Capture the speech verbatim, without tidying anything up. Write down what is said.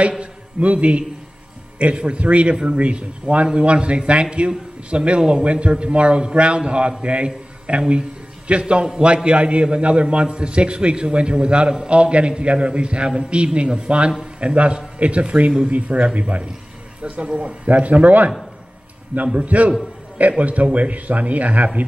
Tonight's movie is for three different reasons. One, we want to say thank you. It's the middle of winter. Tomorrow's Groundhog Day, and we just don't like the idea of another month to six weeks of winter without us all getting together, at least to have an evening of fun, and thus it's a free movie for everybody. That's number one. That's number one. Number two, it was to wish Sonny a happy